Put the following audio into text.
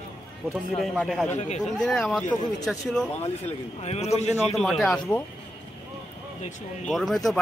প্রথম দিনেই মাঠে হাজির। প্রথম দিনে আমার তো খুব ইচ্ছা ছিল প্রথম দিন অন্তত মাঠে আসবো। গরমে তো।